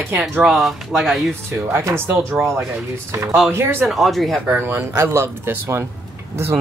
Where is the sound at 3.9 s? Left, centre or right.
Centre.